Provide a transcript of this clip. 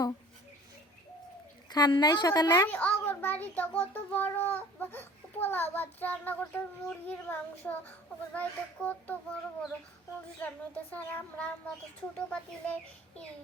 খান নাই সকালে? অগর বাড়িতে কত বড় পোলাও ভাত রান্না করতে, মুরগির মাংস। অগর বাড়িতে কত বড় বড় অনুষ্ঠান হইতেছে, আর আমরা তো ছোট পাতিলে।